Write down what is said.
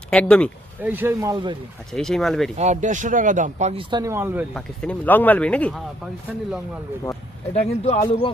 একদমই। এই সেই মালবেরি। আচ্ছা, এই সেই মালবেরি। হ্যাঁ, 150 টাকা দাম, Pakistani mulberry. Pakistani long mulberry নাকি? হ্যাঁ, পাকিস্তানি লং মালবেরি। এটা কিন্তু আলু।